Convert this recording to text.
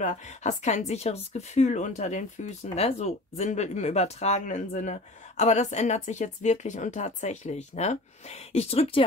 Oder hast kein sicheres Gefühl unter den Füßen, ne? So Sinnbild im übertragenen Sinne. Aber das ändert sich jetzt wirklich und tatsächlich, ne? Ich drücke dir